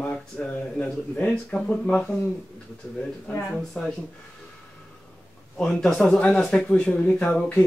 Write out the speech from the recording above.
Markt in der dritten Welt kaputt machen, dritte Welt in Anführungszeichen. Und das war so ein Aspekt, wo ich mir überlegt habe, okay,